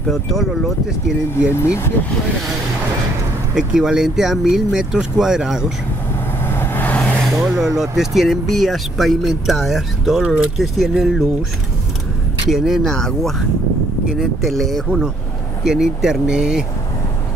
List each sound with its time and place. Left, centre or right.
0.1 s speech: centre
1.5 s speech: left
3.5 s speech: centre
6.4 s vehicle: left
7.2 s speech: centre
10.2 s speech: centre
10.6 s speech: centre
12.4 s speech: centre
12.8 s speech: centre
14.4 s speech: centre
15.6 s speech: centre